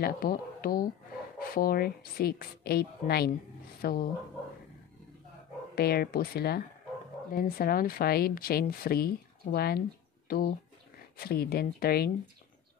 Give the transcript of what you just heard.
Po, 2, 4, 6, 8, 9. So, pair po sila. Then, sa round 5, chain 3, 1, 2, 3. Then, turn.